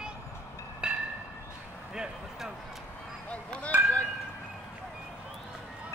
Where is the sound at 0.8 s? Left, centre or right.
Centre.